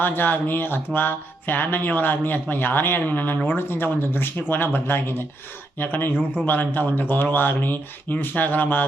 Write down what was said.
ಆಗಲಿ ಅಥವಾ ಫ್ಯಾಮಿಲಿಯವರಾಗಲಿ ಅಥವಾ ಯಾರೇ ಆಗಲಿ ನನ್ನ ನೋಡುತ್ತಿದ್ದ ಒಂದು ದೃಷ್ಟಿಕೋನ ಬದಲಾಗಿದೆ. ಯಾಕಂದರೆ ಯೂಟ್ಯೂಬರ್ ಅಂತ ಒಂದು ಗೌರವ ಆಗಲಿ, ಇನ್ಸ್ಟಾಗ್ರಾಮ್.